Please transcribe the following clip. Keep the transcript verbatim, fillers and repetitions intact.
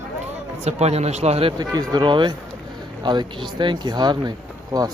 Це пані знайшла гриб такий здоровий, але який чистенький, гарний, класний.